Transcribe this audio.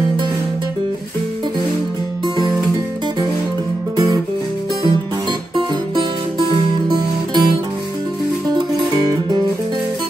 (no speech)